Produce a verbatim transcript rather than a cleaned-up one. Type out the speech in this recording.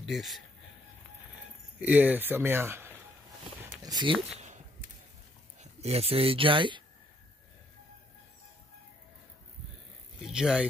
This. Yeah, so me uh, see it? Yeah, so it dry. It dry.